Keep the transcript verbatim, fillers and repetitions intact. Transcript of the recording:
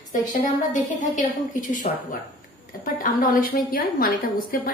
সেকশনে আমরা দেখে থাকি এরকম কিছু short word, but আমরা অনেক সময় কি হয়, মানেটা বুঝতে পারি।